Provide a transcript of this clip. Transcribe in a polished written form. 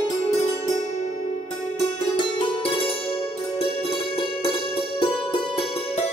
(no speech)